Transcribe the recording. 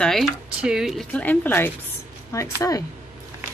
So two little envelopes, like so.